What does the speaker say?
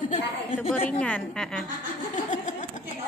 Tubuh ringan.